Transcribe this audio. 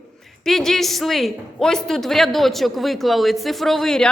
Підійшли, ось тут в рядочок виклали цифровий ряд.